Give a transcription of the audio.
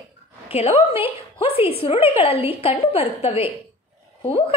ಕೆಲವೊಮ್ಮೆ ಹುಸಿ ಸುರುಳಿಗಳಲ್ಲಿ ಕಂಡುಬರುತ್ತವೆ. ಹೂವುಗಳು.